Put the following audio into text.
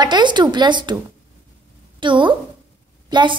What is 2 plus 2? 2 plus